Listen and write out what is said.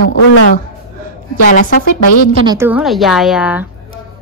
Dòng UL dài là 6 feet 7 inch, cây này tương ứng là dài.